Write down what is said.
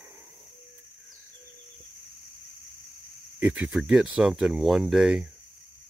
If you forget something one day,